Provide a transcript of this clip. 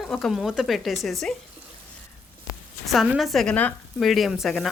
ఒక మూత పెట్టేసేసి సన్న సెగన, మీడియం సెగన.